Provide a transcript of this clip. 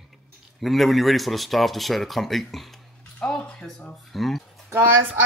Let me know when you're ready for the staff to show to come eat. Oh, piss off. Guys, I